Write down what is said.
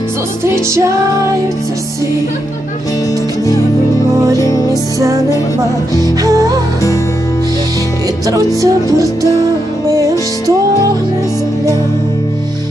Зустрічаються всі, так ніби морі місця нема. І труться бортами, аж стогне земля.